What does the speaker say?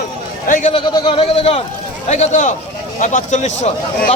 এই গেল কত কন, এই কত কন, এই কত? 4500।